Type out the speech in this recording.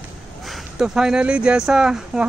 तो फाइनली जैसा वहाँ।